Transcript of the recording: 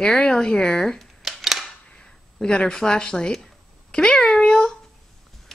Ariel here. We got her flashlight. Come here, Ariel.